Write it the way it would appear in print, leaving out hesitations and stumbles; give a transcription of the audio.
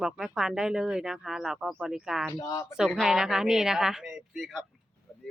บอกแม่ควานได้เลยนะคะ เราก็บริการส่งให้นะคะ นี่นะคะ แม่ FC ครับสวัสดี